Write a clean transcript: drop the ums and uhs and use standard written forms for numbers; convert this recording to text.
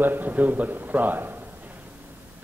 Left to do but cry.